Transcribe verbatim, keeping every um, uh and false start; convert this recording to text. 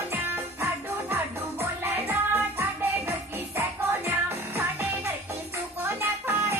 ठाडू ठाडू बोले जा ठाडे घर की सै कोन्या, ठाडे घर की सु कोन्या थारे।